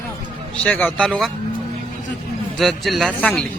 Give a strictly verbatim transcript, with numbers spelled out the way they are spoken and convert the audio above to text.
शेगाव, तालुका जत, जिल्हा सांगली.